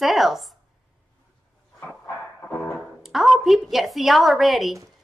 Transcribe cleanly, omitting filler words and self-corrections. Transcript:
Sales. Oh, people, yeah, see, y'all are ready.